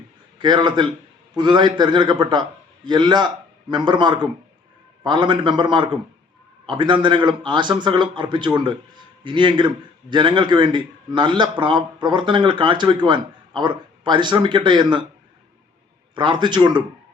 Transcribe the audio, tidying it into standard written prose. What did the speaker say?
കേരളത്തിൽ പുതുതായി തിരഞ്ഞെടുക്കപ്പെട്ട എല്ലാ മെമ്പർമാർക്കും, പാർലമെൻറ്റ് മെമ്പർമാർക്കും അഭിനന്ദനങ്ങളും ആശംസകളും അർപ്പിച്ചുകൊണ്ട്, ഇനിയെങ്കിലും ജനങ്ങൾക്ക് വേണ്ടി നല്ല പ്രവർത്തനങ്ങൾ കാഴ്ചവെക്കുവാൻ അവർ പരിശ്രമിക്കട്ടെ എന്ന് പ്രാർത്ഥിച്ചുകൊണ്ടും.